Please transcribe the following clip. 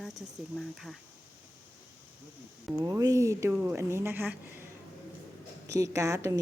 ราชสีมาค่ะ โอ้ยดูอันนี้นะคะ คีย์การ์ดตรง